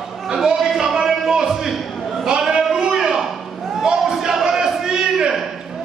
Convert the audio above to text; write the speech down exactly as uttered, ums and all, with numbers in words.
Alibonke igama lenkosi. Haleluya. Kwakusiya kwelesine.